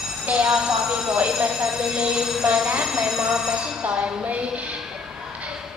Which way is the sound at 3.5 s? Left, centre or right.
Right.